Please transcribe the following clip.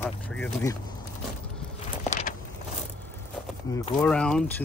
Forgive me. I'm going to go around to